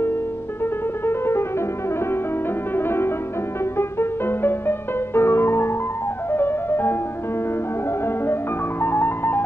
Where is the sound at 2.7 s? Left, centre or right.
Left.